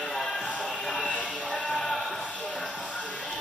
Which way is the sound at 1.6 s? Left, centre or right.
Centre.